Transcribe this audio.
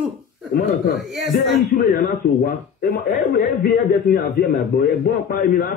You understand? Yes, sir. De issue vbe ya na so wa. Ẹ viẹ Destiny a viẹ ma ẹgbọ, ẹgbọ ọkpa emwi na